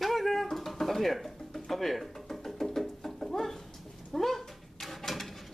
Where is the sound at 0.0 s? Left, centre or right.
Centre.